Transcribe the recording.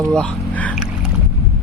Allah.